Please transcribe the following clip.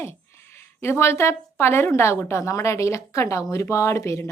ഇതുപോലത്തെ പലരും ഉണ്ടാകും കേട്ടോ, നമ്മുടെ ഇടയിലൊക്കെ ഉണ്ടാകും, ഒരുപാട് പേരുണ്ടാവും.